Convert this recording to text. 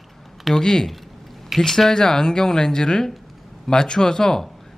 여기 빅 사이즈 안경 렌즈를 맞추어서.